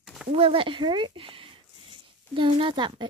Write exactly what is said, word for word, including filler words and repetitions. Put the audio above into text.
Will it hurt? No, not that much.